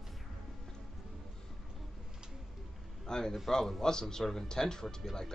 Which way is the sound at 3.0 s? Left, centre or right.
Centre.